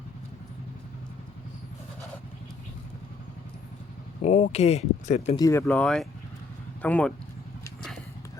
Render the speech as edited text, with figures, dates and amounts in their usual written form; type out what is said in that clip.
โอเค เสร็จเป็นที่เรียบร้อย ทั้งหมด